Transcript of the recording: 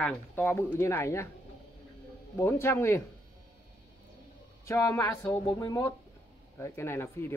To bự như này nhá. 400.000 cho mã số 41. Đấy, cái này là phi điệp.